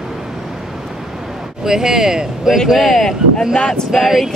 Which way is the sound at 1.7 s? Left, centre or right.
Centre.